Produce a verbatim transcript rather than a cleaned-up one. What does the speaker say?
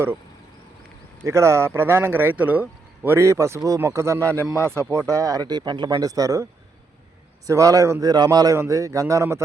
ఇక్కడ ప్రధానంగా రైతులు వరి, పసుపు, మొక్కజొన్న, నిమ్మ, సపోటా, అరటి పంటలు పండిస్తారు. శివాలయం ఉంది, రామాలయం ఉంది, గంగానమ్మ.